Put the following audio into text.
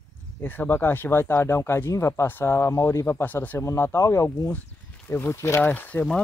Esse abacaxi vai tardar um cadinho, vai passar, a maioria vai passar da semana do Natal e alguns eu vou tirar essa semana.